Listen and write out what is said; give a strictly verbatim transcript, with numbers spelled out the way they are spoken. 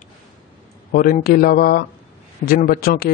और इनके अलावा जिन बच्चों के।